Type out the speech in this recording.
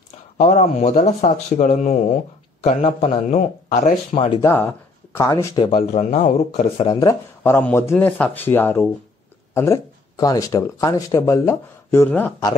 ಅವರ ಮೊದಲ ಸಾಕ್ಷಿಗಳನ್ನು ಕಣ್ಣಪ್ಪನನ್ನು ಅರೆಸ್ಟ್ ಮಾಡಿದ ಕಾನ್ಸ್ಟೇಬಲ್ರನ್ನ ಅವರು ಕರೆಸ್ತಾರೆ. ಅಂದರೆ ಅವರ ಮೊದಲನೇ ಸಾಕ್ಷಿ ಯಾರು ಅಂದರೆ ಕಾನ್ಸ್ಟೇಬಲ್ ಇವ್ರನ್ನ.